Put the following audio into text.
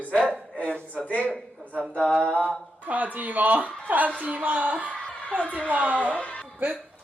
셋, 엠서팅 감사합니다. 가지마, 가지마, 가지마. 끝.